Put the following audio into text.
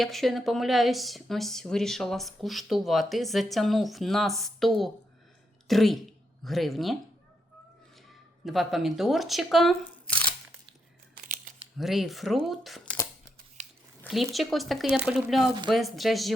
Якщо я не помиляюсь, ось вирішила скуштувати. Затягнув на 103 гривні. Два помідорчика, грейпфрут. Хлібчик ось такий я полюбляю, без дрожжів.